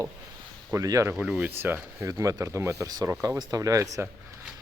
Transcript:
Колія регулюється від метр до метр 40 виставляється.